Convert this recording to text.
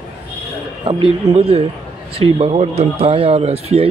அப்படி இருக்கும்போது ஸ்ரீ பகவர்த்தன் தாயார் அஸ்வியை.